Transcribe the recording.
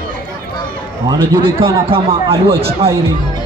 Anajulikana kama Aluoch Irene.